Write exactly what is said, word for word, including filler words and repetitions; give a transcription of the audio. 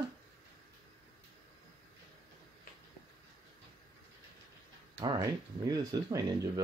All right, maybe this is my Ninja